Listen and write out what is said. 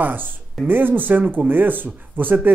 Mesmo sendo no começo, você ter